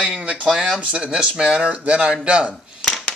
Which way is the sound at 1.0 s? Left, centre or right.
Right.